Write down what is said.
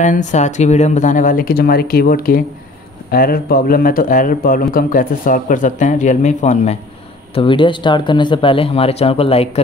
Friends, आज की video में बताने वाले हैं कि जो हमारी कीबोर्ड की एरर प्रॉब्लम है, तो एरर प्रॉब्लम को हम कैसे सॉल्व कर सकते हैं Realme phone में। तो वीडियो स्टार्ट करने से पहले हमारे चैनल को लाइक करें।